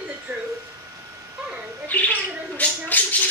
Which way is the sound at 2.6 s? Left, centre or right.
Left.